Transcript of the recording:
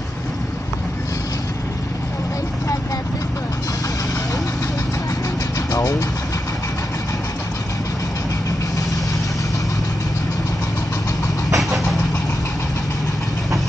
So they said that this was a race. No.